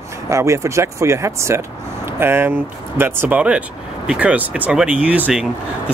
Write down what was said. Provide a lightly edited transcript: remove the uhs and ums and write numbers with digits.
We have a jack for your headset, and that's about it, because it's already using the